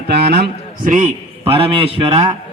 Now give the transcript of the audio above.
Shri Parameshwara.